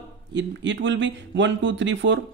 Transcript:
It will be 1 2 3 4.